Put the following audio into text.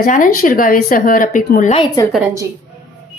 Gajanan शिरगावेसह Rafiq Mulla, Ichalkaranji.